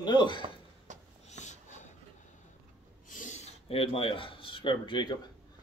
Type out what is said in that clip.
No. I had my subscriber Jacob.